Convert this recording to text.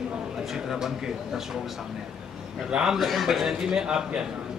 अच्छी तरह बन के दर्शकों के सामने आए। राम लखन बजरंगी में आप क्या हैं?